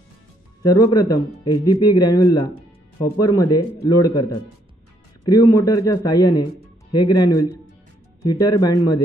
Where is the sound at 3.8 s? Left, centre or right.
Centre.